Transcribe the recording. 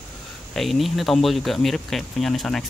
Kayak ini tombol juga mirip kayak punya Nissan.